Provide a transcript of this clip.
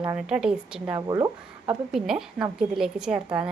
കേട്ടോ ടേസ്റ്റ് ഉണ്ടാവുള്ളൂ. അപ്പോൾ പിന്നെ നമുക്കിതിലേക്ക് ചേർത്താൻ.